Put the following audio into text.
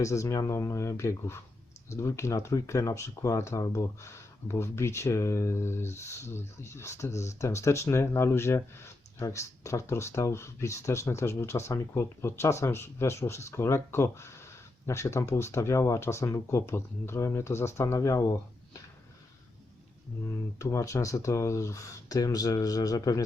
Ze zmianą biegów. Z dwójki na trójkę na przykład, albo wbić ten wsteczny na luzie. Jak traktor stał, wbić wsteczny też był czasami kłopot. Czasem już weszło wszystko lekko, jak się tam poustawiało, a czasem był kłopot. Trochę mnie to zastanawiało. Tłumaczyłem sobie to w tym, że pewnie